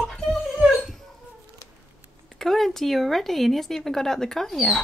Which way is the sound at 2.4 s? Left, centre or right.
Centre.